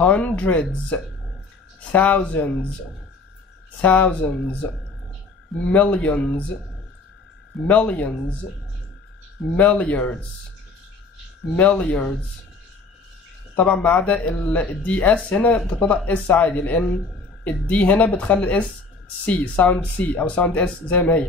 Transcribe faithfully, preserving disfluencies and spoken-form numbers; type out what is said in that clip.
Hundreds، thousands، thousands، millions، millions، milliards، milliards. طبعا ما عدا ال D S هنا بتتنطق S عادي، لأن ال D هنا بتخلي ال S C، sound C أو sound S زي ما هي.